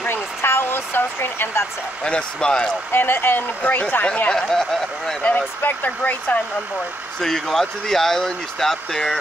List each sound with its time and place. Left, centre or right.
0.0 s a sound: left
2.0 s speech: centre
2.9 s speech: left
4.0 s speech: centre
5.3 s speech: left
7.2 s speech: centre